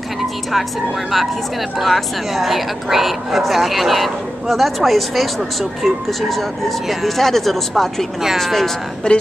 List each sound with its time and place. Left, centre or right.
0.2 s a sound: centre
1.8 s a woman's voice: centre
9.1 s speech: centre